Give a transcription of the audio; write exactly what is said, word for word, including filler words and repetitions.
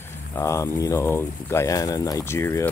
Um, you know, Guyana, Nigeria,